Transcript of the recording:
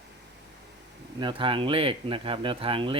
แนวทางเลขนะครับ แนวทางเล